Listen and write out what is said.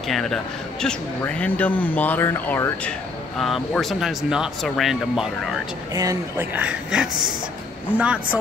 Canada. Just random modern art, or sometimes not so random modern art. And like, that's not